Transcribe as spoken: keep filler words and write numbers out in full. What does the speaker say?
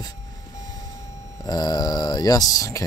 Uh, yes. Okay.